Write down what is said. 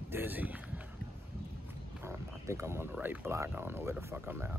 Dizzy. I think I'm on the right block. I don't know where the fuck I'm at.